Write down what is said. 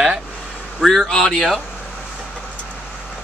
Rear audio.